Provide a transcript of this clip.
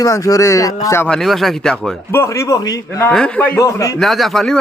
মাংসরে জাপানি ভাষা কিতা কয়? বকরি, বকরি। হ্যাঁ? বকরি। না, জাপানি।